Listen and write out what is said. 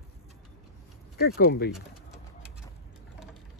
Che combina?